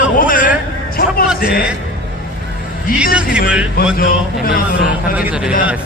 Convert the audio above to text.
오늘 첫 번째 2등 팀을 먼저 호명하도록 하겠습니다.